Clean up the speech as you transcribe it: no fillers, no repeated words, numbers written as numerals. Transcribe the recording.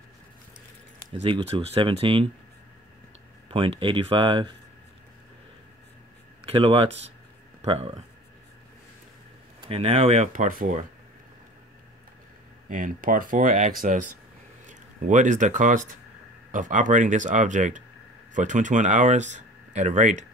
is equal to 17.85 kilowatts per hour. And now we have part 4. And part 4 asks us, what is the cost of operating this object for 21 hours at a rate